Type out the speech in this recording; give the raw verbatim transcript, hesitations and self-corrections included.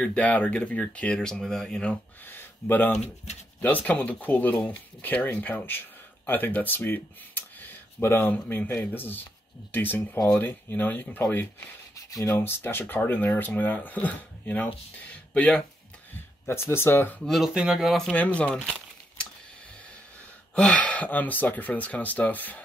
Your dad or get it for your kid or something like that, you know. But um, it does come with a cool little carrying pouch. I think that's sweet. But um, I mean, hey, this is decent quality. You know, you can probably, you know, stash a card in there or something like that, you know. But yeah, that's this uh little thing I got off of Amazon. I'm a sucker for this kind of stuff.